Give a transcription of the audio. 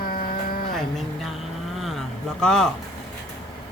ไข่แมงดา แล้วก็